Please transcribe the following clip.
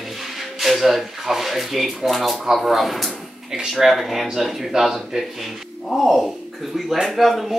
There's a gay porno cover-up extravaganza 2015. Oh, because we landed on the moon.